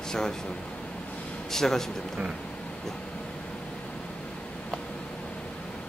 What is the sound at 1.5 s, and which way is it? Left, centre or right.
Speech, centre.